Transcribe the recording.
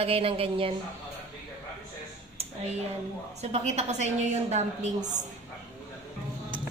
Lagay ng ganyan. Ayan. So, pakita ko sa inyo yung dumplings.